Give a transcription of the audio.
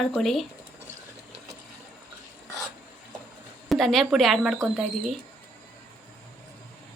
ಮಾಡ್ಕೊಳ್ಳಿ. ಧನಿಯಾ ಪುಡಿ ಆ್ಯಡ್ ಮಾಡ್ಕೊತಾ ಇದ್ದೀವಿ.